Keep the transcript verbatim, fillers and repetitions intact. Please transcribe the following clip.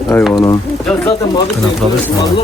Eyvallah.